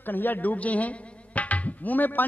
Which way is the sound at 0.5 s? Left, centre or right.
Left.